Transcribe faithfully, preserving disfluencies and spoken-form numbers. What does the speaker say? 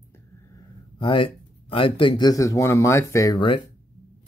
I, I think this is one of my favorite.